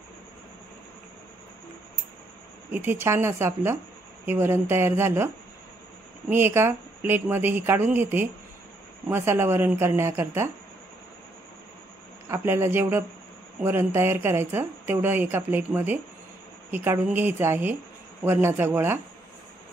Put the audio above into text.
इथे छान असं आपलं हे वरण तयार झालं. मी एका प्लेटमध्ये ही काढून घेते मसाला वरण करण्याकरता. आपल्याला जेवढं वरण तयार करायचं तेवढं एका प्लेटमध्ये हे काढून घ्यायचं आहे वरणाचा गोळा.